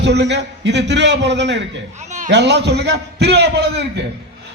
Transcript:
சொல்லுங்க, இது திருவிழா போல தானே இருக்கு. எல்லாம் சொல்லுங்க, திருவிழா போல தான் இருக்கு.